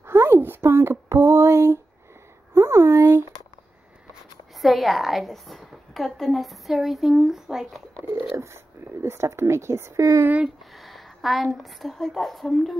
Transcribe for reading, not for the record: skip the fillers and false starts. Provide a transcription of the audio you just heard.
Hi, Spunker boy. Hi. So yeah, I just got the necessary things like the stuff to make his food and stuff like that. So I'm doing.